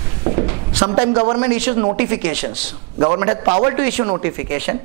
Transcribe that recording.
Sometimes government issues notifications. Government has power to issue notification.